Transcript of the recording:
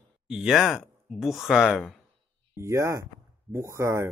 Я бухаю. Я бухаю.